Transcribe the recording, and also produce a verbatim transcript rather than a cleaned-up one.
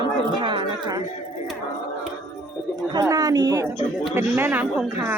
ำคงคานะคะ ข้างหน้านี้เป็นแม่น้ำคงคา